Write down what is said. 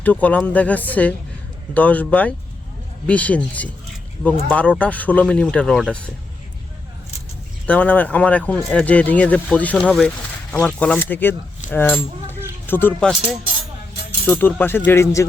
একটু কলাম দেখাচ্ছে 10 বাই 20 ইঞ্চি এবং 12টা 16 মিলিমিটার রড আছে। তার মানে আমার এখন যে রিংয়ের যে পজিশন হবে, আমার কলাম থেকে চতুর্পাশে 1.5 ইঞ্চি।